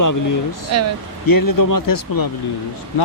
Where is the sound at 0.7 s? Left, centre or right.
Right.